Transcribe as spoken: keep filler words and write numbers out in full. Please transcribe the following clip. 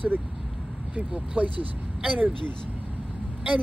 People, places, energies.